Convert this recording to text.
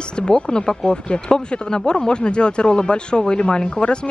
Сбоку на упаковке. С помощью этого набора можно делать роллы большого или маленького размера.